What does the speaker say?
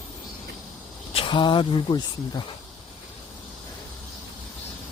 잘 울고 있습니다.